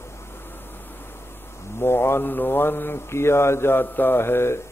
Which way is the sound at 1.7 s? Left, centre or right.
Left.